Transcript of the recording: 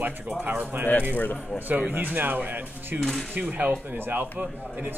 Electrical power plant. That's where the force came So he's now at two health in his alpha, and it's